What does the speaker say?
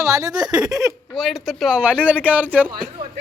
വലുത് പോയെടുത്തിട്ട് വാ, വലുതെടുക്കാൻ ചെറു.